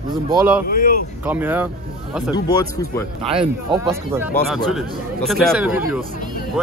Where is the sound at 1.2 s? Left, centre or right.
Centre.